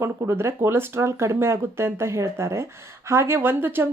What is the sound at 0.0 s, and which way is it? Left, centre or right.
Speech, right.